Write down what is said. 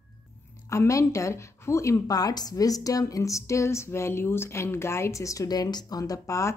A mentor who imparts wisdom, instills values and guides students on the path.